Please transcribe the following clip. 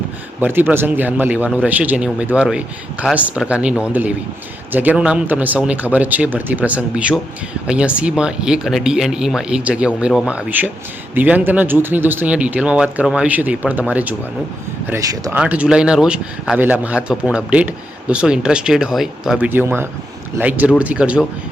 ભરતી પ્રસંગ ધ્યાનમાં લેવાનું રહેશે, જેની ઉમેદવારોએ ખાસ પ્રકારની નોંધ લેવી. જગ્યાનું નામ તમને સૌને ખબર જ છે, ભરતી પ્રસંગ બીજો. અહીંયા સીમાં એક અને ડી એન્ડ ઈમાં એક જગ્યા ઉમેરવામાં આવી છે. દિવ્યાંગતાના જૂથની દોસ્તો, અહીંયા ડિટેલમાં વાત કરવામાં આવી છે, તે પણ તમારે જોવાનું રહેશે. તો 8 જુલાઈના રોજ આવેલા મહત્વપૂર્ણ અપડેટ. દોસ્તો, ઇન્ટરેસ્ટેડ હોય તો આ વિડીયોમાં લાઇક જરૂરથી કરજો.